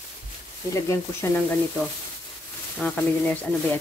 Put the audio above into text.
Nilagyan ko siya ng ganito. Mga kamillionaires, ano ba yan?